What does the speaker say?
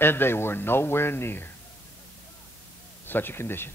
And they were nowhere near such a condition.